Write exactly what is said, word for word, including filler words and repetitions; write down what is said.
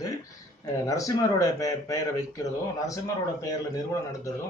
நரசிம்மரோட பெ பெயரை வைக்கிறதும் நரசிம்மரோட பெயரில் நிறுவனம் நடத்துறதும்.